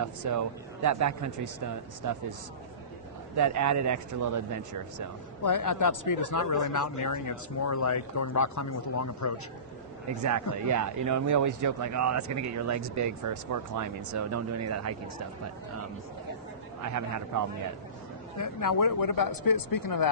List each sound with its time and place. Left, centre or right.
0.0 s speech: right
3.3 s speech: right
5.4 s speech: left
10.7 s speech: right
16.8 s speech: right
18.4 s speech: left